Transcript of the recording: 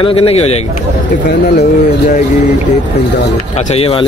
Final कितने की हो जाएगी? ये फाइनल हो जाएगी 1.45। अच्छा, ये वाली।